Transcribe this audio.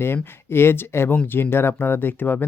Name, age এবং gender আপনারা দেখতে পাবেন।